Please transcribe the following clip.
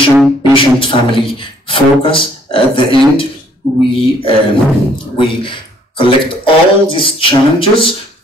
Patient family focus. At the end, we collect all these challenges.